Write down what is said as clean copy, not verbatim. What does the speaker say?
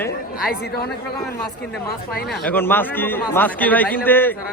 আইছি তো অনেক রকমের মাছ কিনতে, মাছ পাই না। এখন মাছ কি ভাই কিনতে?